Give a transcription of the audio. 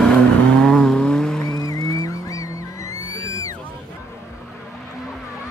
(no speech)